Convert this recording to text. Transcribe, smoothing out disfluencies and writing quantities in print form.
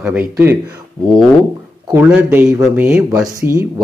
வைத்து ஓம் குல தெய்வமே வசி.